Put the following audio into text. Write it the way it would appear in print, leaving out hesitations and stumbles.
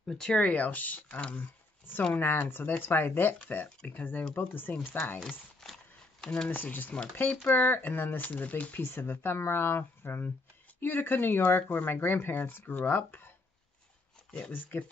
Material sewn on, so that's why that fit, because they were both the same size. And then this is just more paper, and then this is a big piece of ephemera from Utica, New York, where my grandparents grew up. It was